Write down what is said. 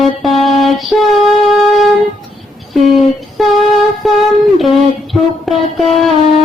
แตกฉาน ศึกษาสำเร็จทุกประกา